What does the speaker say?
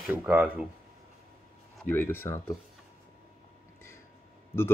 Ještě ukážu. Dívejte se na to. Do toho.